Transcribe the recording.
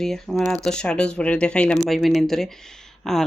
আমার আতর শাডোজ পরে দেখাইলাম ভাই বইনাইন্তরে। আর।